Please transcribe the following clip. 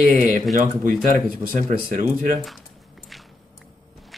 E prendiamo anche un po' di terra che ci può sempre essere utile.